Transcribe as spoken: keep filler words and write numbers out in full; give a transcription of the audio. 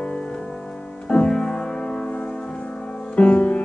(no speech)